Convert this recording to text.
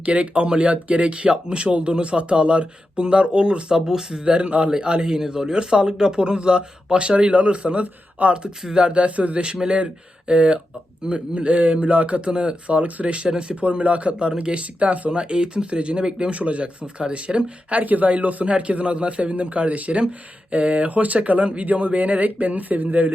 Gerek ameliyat gerek yapmış olduğunuz hatalar, bunlar olursa bu sizlerin aleyhinize oluyor. Sağlık raporunuzu da başarıyla alırsanız artık sizler de sözleşmeler mülakatını, sağlık süreçlerini, spor mülakatlarını geçtikten sonra eğitim sürecini beklemiş olacaksınız kardeşlerim. Herkese hayırlı olsun. Herkesin adına sevindim kardeşlerim. Hoşça kalın. Videomu beğenerek beni sevindirebilirsiniz.